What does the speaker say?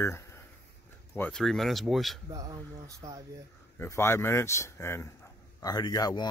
What, 3 minutes, boys? About almost 5, yeah. 5 minutes, and I already got one.